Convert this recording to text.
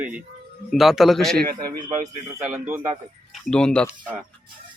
दाताला कशी? 20-22 लिटर चालन, दोन दात आहे. दोन दात. हा.